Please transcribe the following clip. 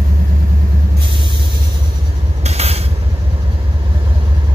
(no speech)